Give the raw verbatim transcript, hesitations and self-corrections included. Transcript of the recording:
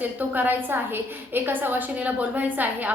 तो करायचा आहे. एका सवाशिनीला बोलवायचं आहे.